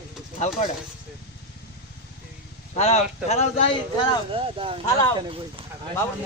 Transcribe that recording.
থাল কয়টা? খারাপ খারাপ যাই, খারাপ খারাপ।